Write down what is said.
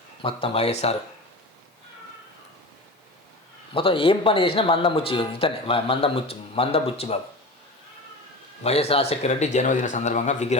మొత్తం వైఎస్ఆర్ మొత్తం ఏం పని చేసినా మందముచ్చి ఇతనే మంద బుచ్చిబాబు. వైఎస్ రాజశేఖర రెడ్డి జన్మదిన సందర్భంగా విగ్రహ.